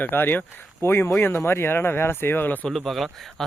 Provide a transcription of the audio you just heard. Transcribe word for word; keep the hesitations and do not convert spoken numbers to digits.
காரியம். போயும் போய் அந்த மாதிரி யாரான வேலை செய்வாங்களா சொல்லு பார்க்கலாம்.